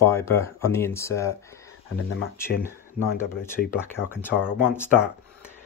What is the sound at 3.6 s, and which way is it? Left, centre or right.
Speech, left.